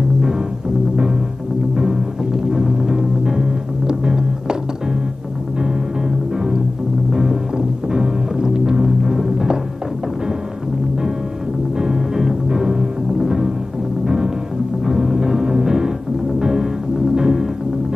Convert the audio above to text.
(no speech)